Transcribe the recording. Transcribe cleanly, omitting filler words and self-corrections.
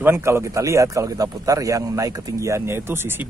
Cuman kalau kita lihat, kalau kita putar, yang naik ketinggiannya itu sisi